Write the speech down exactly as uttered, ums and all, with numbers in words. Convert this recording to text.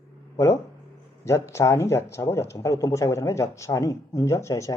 বলো যচ্ছানি যচ্ছাব যচ্ছাম। তাহলে উত্তম পুরুষ এক বচন হবে যচ্ছানি, উঞ্জ চয়।